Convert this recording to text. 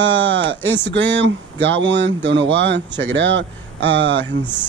Instagram, got one, don't know why, check it out. And